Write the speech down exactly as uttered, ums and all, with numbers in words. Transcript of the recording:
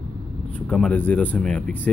Su cámara es de doce megapíxeles.